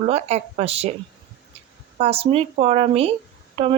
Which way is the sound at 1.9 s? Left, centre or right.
Right.